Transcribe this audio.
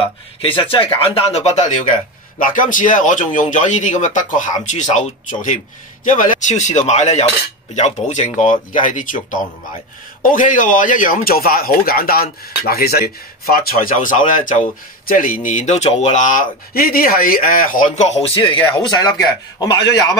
其實真係簡單到不得了嘅。嗱，今次咧我仲用咗呢啲咁嘅德國鹹豬手做添，因為咧超市度買咧有保證過，而家喺啲豬肉檔度買，OK 嘅喎，一樣咁做法，好簡單。嗱，其實發財就手咧就即係年年都做㗎啦。呢啲係韓國蠔豉嚟嘅，好細粒嘅，我買咗20蚊。